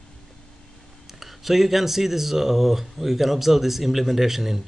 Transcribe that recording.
So you can see this, you can observe this implementation in